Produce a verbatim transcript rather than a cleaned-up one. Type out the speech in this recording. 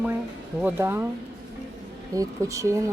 Вода, відпочинок.